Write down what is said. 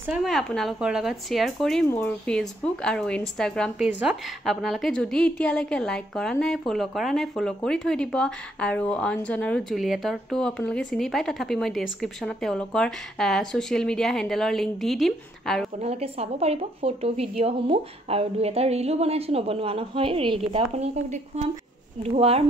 নিশ্চয় মই আপোনালোকৰ লগত শ্বেয়াৰ কৰিম মোৰ ফেচবুক আৰু ইনষ্টাগ্ৰাম পেজত। আপোনালোকে যদি এতিয়ালৈকে লাইক কৰা নাই, ফ'ল' কৰা নাই, ফ'ল' কৰি থৈ দিব। আৰু অঞ্জন আৰু জুলিয়েটৰটো আপোনালোকে চিনি পায়, তথাপি মই ডেছক্ৰিপশ্যনত তেওঁলোকৰ ছ'চিয়েল মিডিয়া হেণ্ডেলৰ লিংক দি দিম আৰু আপোনালোকে চাব পাৰিব ফটো ভিডিঅ'সমূহ। আৰু দুই এটা ৰিলো বনাইছোঁ, নবনোৱা নহয়, ৰিলকেইটাও আপোনালোকক দেখুৱাম। ধোৱাৰ।